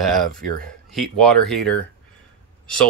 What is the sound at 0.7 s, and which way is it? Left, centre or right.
Speech, centre.